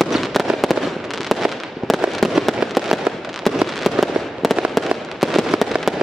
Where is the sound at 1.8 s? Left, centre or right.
Centre.